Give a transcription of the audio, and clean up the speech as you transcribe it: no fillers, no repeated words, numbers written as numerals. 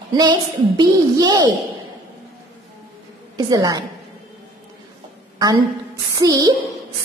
Next, BA is a line and C.